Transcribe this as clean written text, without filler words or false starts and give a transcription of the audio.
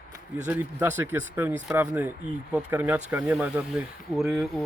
Jeżeli daszek jest w pełni sprawny i podkarmiaczka nie ma żadnych